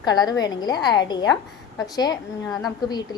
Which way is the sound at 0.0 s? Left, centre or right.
Centre.